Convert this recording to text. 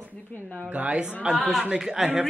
Sleeping now. Guys, unfortunately, I have